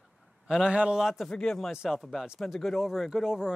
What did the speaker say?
And I had a lot to forgive myself about. Spent a good over